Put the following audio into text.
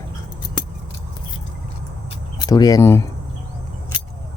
ทุเรียน